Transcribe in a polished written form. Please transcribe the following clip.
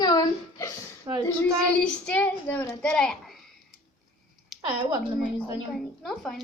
Ale Też tutaj. widzieliście? Dobra, teraz ja. Ładne moim zdaniem. Opening. No fajne.